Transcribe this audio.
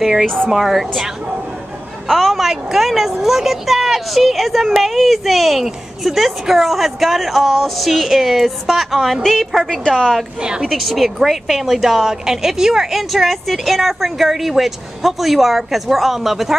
Very smart. Down. Oh my goodness, look at that. She is amazing. So this girl has got it all. She is spot on, the perfect dog. Yeah. We think she'd be a great family dog. And if you are interested in our friend Gertie, which hopefully you are because we're all in love with her.